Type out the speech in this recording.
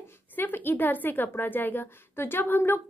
सिर्फ इधर से कपड़ा जाएगा। तो जब हम लोग